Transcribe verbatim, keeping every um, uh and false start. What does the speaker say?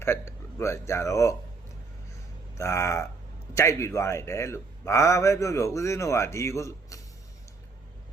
ဖက်အတွက်ကြတော့ဒါကြိုက်ပြီးသွားလိုက်တယ်လို့ဘာပဲပြောပြောဦးဇင်းတို့ကဒီကို။